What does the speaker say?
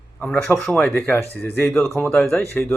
আমরা সবসময় দেখে আসছি যে যেই দল ক্ষমতায় যায় সেই দল।